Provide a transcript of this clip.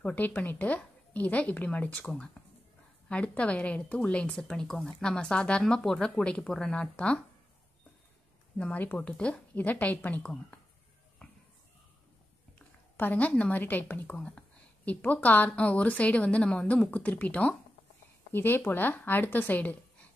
Rotate பண்ணிவிட்டு இதை இப்படி மடிச்சுக்கோங்க. அடுத்த வயரை எடுத்து உள்ளே இன்சர்ட் பண்ணிக்கோங்க. நம்ம சாதாரணமாக போடுற கூடைக்கு போடுற நாட் தான். இந்த மாதிரி போட்டுட்டு இதை டைட் பண்ணிக்கோங்க. பாருங்கள், இந்த மாதிரி டைட் பண்ணிக்கோங்க. இப்போது ஒரு சைடு வந்து நம்ம வந்து முக்கு திருப்பிட்டோம். இதே போல் அடுத்த சைடு.